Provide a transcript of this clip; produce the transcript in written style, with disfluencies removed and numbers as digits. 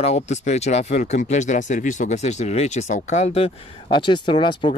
Ora 18 la fel, când pleci de la serviciu o găsești rece sau caldă. Acest rulaț